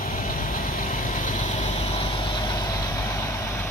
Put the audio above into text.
(no speech)